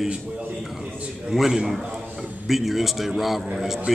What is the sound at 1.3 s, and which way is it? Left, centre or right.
A man's voice, centre.